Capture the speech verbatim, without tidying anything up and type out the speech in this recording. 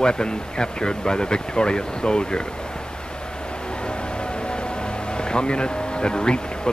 Weapons captured by the victorious soldiers. The communists had reaped for